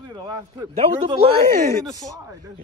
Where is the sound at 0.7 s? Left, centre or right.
Right.